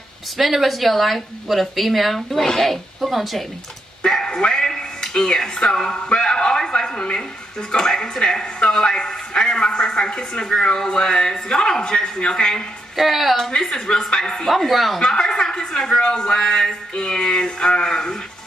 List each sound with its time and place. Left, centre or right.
0.4 s a woman's voice: centre
4.0 s a man's voice: centre
12.9 s a woman's voice: centre
13.5 s a woman's voice: centre
14.7 s a woman's voice: centre
15.0 s a woman's voice: centre